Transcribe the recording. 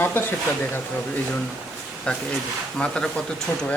মাথা শেপটা দেখাতে হবে, এই জন্য তাকে। এই যে মাথাটা কত ছোট।